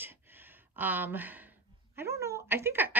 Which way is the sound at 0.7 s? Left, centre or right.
Centre.